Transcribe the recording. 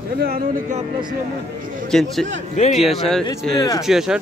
Ikkinchi 2 yashar, 3 yashar.